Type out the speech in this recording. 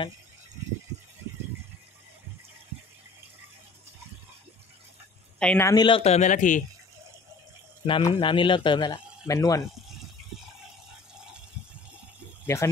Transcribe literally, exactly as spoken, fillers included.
ไอ้น้ำนี่เลิกเติมได้แล้วที น้ำน้ำนี่เลิกเติมได้ละแมนนวล เดี๋ยวคัน